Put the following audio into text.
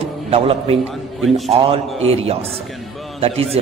Development in all areas. That is a